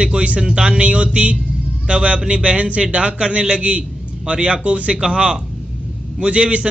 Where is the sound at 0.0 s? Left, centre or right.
Right.